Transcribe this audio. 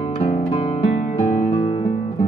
(no speech)